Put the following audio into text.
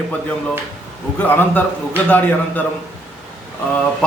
నేపథ్యంలో ఉగ్రదాడి అనంతరం.